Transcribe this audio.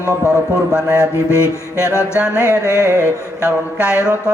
ভরপুর বানায়া দিবে। এরা জানে রে, কারণ কায়রো।